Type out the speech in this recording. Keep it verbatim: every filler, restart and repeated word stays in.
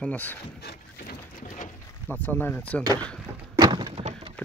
У нас национальный центр.